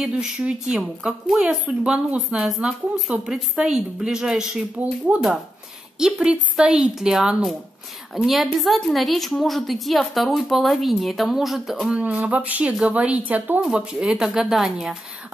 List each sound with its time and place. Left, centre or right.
0.0 s speech: centre
5.1 s a woman's voice: centre
11.9 s speech: centre